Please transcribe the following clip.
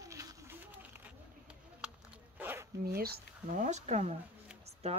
Між ножками.